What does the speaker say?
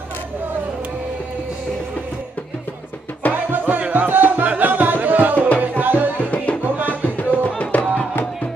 Okay, let me.